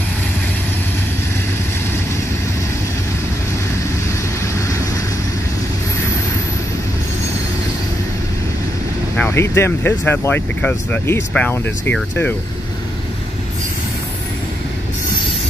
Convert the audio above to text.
Now he dimmed his headlight because the eastbound is here too.